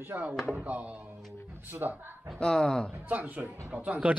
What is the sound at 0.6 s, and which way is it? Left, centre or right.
Speech, right.